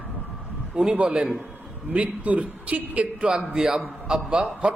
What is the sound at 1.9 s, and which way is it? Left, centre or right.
A man's voice, right.